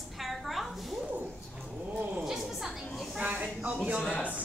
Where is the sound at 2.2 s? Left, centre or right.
Centre.